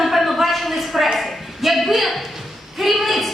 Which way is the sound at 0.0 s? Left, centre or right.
Centre.